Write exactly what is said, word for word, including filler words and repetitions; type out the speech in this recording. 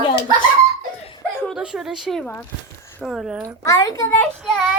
Geldik. Şurada şöyle şey var. Şöyle. Arkadaşlar.